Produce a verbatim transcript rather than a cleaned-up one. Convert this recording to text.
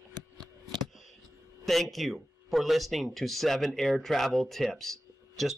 Thank you for listening to seven Air Travel Tips. Just